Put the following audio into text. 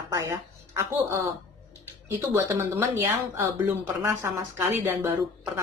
Apa ya? Aku itu buat teman-teman yang belum pernah sama sekali dan baru pertama.